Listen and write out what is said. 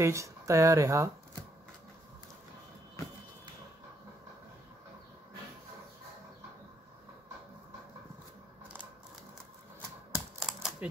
Page तयार आहे हा.